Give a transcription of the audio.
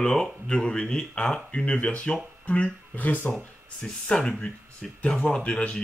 Alors de revenir à une version plus récente. C'est ça le but, c'est d'avoir de l'agilité.